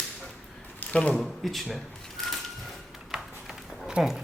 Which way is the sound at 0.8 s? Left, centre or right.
Centre.